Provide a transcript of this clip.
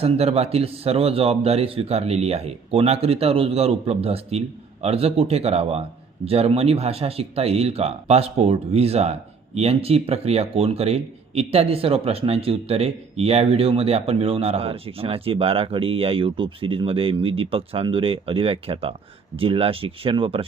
संदर्भातील सर्व जबाबदारी स्वीकारलेली आहे. कोणाकरिता रोजगार उपलब्ध असतील? अर्ज कुठे करावा? जर्मनी भाषा शिकता येईल का? पासपोर्ट, व्हिसा यांची प्रक्रिया कोण करेल? इत्यादी सर्व प्रश्नांची उत्तरे या व्हिडिओमध्ये आपण मिळवणार आहोत. शिक्षणाची बाराखडी या यूट्यूब सिरीजमध्ये मी दीपक चांदुरे, अधिव्याख्याता, जिल्हा शिक्षण व.